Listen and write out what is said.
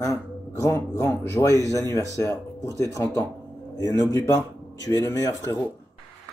Un grand, grand joyeux anniversaire pour tes 30 ans. Et n'oublie pas, tu es le meilleur frérot.